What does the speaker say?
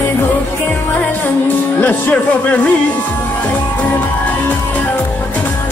Let's cheer for Mehreen.